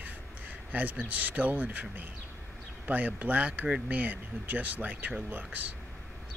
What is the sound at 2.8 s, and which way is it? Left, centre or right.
Speech, right.